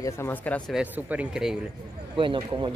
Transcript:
Y esa máscara se ve súper increíble. Bueno, como